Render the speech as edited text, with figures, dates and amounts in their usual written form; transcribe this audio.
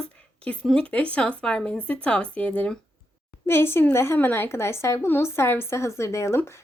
Kesinlikle şans vermenizi tavsiye ederim. Ve şimdi hemen arkadaşlar bunu servise hazırlayalım.